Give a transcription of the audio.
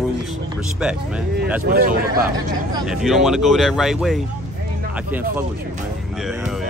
Rules, respect, man. That's what it's all about. And if you don't want to go that right way, I can't fuck with you, man. Yeah, hell yeah.